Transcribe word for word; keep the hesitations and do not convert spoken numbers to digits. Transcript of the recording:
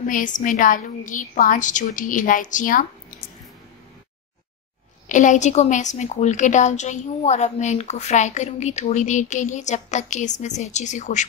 मैं इसमें डालूंगी पांच छोटी इलायचियाँ। इलायची को मैं इसमें खोल के डाल रही हूँ और अब मैं इनको फ्राई करूँगी थोड़ी देर के लिए, जब तक कि इसमें से अच्छी सी खुशबू।